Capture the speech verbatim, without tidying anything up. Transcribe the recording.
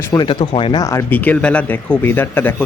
আসবো না, এটা তো হয় না। আর বিকেলবেলা দেখো ওয়েদারটা দেখো।